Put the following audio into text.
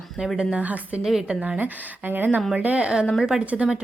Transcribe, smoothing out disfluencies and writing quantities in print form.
ഇവിടുന്ന് ഹസ്സിന്റെ വീട്ടിൽ നിന്നാണ്. അങ്ങനെ നമ്മൾ പഠിച്ചത്.